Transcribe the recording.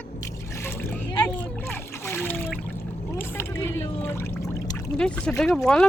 দেখছিস, সেটাকে বল না।